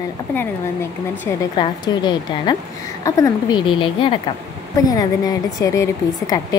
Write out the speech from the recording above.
അപ്പോൾ ഞാനിന്ന് വന്നേക്കുന്നത് ചെറിയ ക്രാഫ്റ്റ് വീഡിയോ ആയിട്ടാണ്. അപ്പോൾ നമുക്ക് വീഡിയോയിലേക്ക് കിടക്കാം. അപ്പോൾ ഞാൻ അതിനായിട്ട് ചെറിയൊരു പീസ് കട്ട്